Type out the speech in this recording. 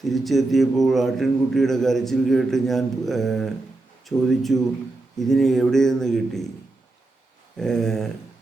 തിരിച്ചെത്തിയപ്പോൾ ആട്ടിൻകുട്ടിയുടെ കരച്ചിൽ കേട്ട് ഞാൻ ചോദിച്ചു, ഇതിനെ എവിടെ നിന്ന് കിട്ടി?